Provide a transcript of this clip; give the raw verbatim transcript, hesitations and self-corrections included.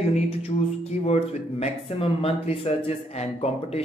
You need to choose keywords with maximum monthly searches and competition.